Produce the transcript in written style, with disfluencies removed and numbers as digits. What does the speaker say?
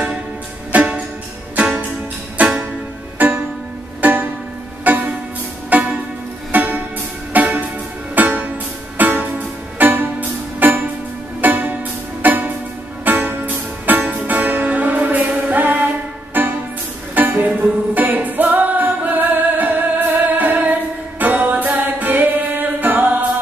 Going back, we're moving forward. Gonna give God.